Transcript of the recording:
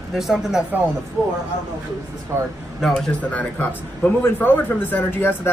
There's something that fell on the floor. I don't know if it was this card. No, it's just the Nine of Cups. But moving forward from this energy, as to that.